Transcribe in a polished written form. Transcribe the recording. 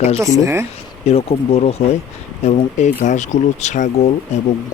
ঘাসগুলো এরকম বড় হয় এবং এই ঘাসগুলো ছাগল এবং।